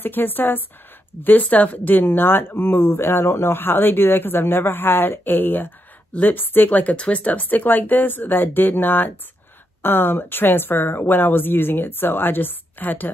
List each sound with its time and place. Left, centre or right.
0.0 s speech: left